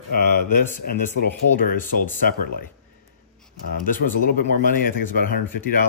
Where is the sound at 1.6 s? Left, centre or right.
Left.